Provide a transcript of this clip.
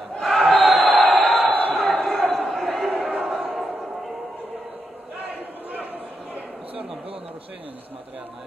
Но все равно было нарушение, несмотря на